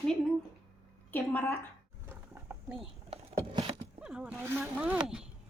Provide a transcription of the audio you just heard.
นิดนึง เก็บมะระ นี่ เอาอะไรมากมาย